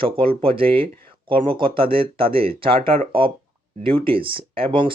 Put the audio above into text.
সকল পর্যায়ে কর্মকর্তাদের তাদের charter of duties এবং